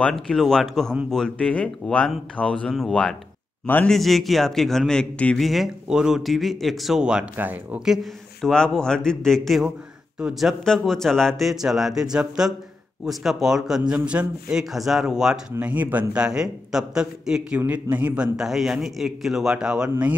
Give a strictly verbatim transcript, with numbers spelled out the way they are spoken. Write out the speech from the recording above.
One kilo watt को हम बोलते हैं वन थाउजेंड वाट। मान लीजिए कि आपके घर में एक टीवी है और वो टीवी एक सौ वाट का है, ओके। तो आप वो हर दिन देखते हो, तो जब तक वो चलाते चलाते जब तक उसका पावर कंजम्पशन एक हज़ार वाट नहीं बनता है तब तक एक यूनिट नहीं बनता है, यानी एक kilo watt hour नहीं।